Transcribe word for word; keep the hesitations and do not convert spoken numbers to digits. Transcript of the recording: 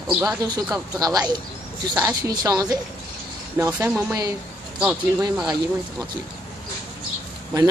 Regarde ce travail, tout ça, je suis changé. Mais enfin, moi, moi, tranquille, moi, marié, moi, tranquille.